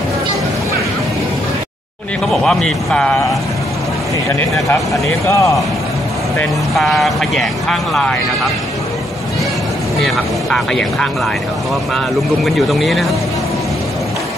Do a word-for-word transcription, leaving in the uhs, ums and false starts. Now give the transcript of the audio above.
พวกนี้เขาบอกว่ามีปลา อีกชนิดนะครับ อันนี้ก็ เป็นปลาขยงข้างลายนะครับ เนี่ยครับปลาขยงข้างลายนะครับก็มาลุมๆกันอยู่ตรงนี้นะครับ